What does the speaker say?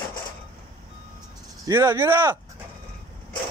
Yürü yürü.